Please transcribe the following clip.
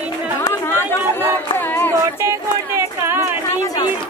गोडे गोडे कानी।